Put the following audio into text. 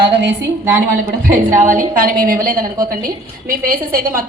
బాగా వేసి రాని వాళ్ళకి కూడా ప్రైజ్ రావాలి. కానీ మేము ఇవ్వలేదని అనుకోకండి. మీ ఫేసెస్ అయితే మాకు.